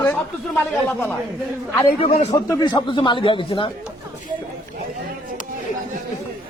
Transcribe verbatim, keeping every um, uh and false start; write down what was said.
সবকিছুর মালিক আল্লাহ তাআলা। আর এইটুখানে সত্য সবকিছু মালিক হয়ে গেছে না।